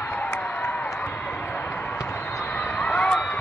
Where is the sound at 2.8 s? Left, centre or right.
Centre.